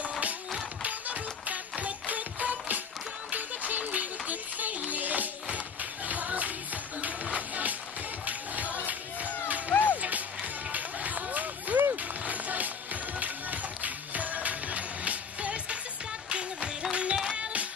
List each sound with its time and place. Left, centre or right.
0.8 s music: right
9.7 s music: left
10.7 s music: right